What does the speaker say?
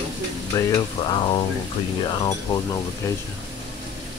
bell for you can get all post notifications.